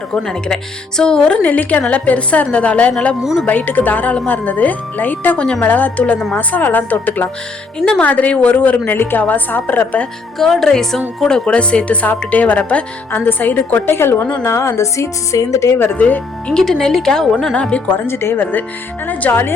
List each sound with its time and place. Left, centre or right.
0.2 s speech: centre; by 10.0 s left
10.3 s speech: centre
13.1 s a woman's voice: left
15.8 s speech: left
16.7 s speech: centre
17.5 s speech: centre
17.9 s a woman's voice: left